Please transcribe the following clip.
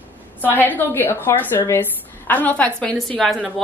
So I had to go get a car service. I don't know if I explained this to you guys in the vlog.